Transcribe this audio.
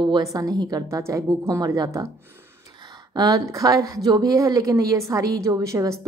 वो ऐसा नहीं करता, चाहे भूखों मर जाता। खैर जो भी है, लेकिन ये सारी जो विषय वस्तु।